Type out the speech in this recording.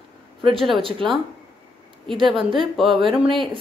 ஃப்ரிட்ஜில் வச்சுக்கலாம். இதை வந்து இப்போ வெறுமனே.